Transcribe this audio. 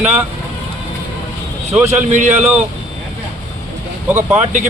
Social మీడియాలో ఒక పార్టీకి.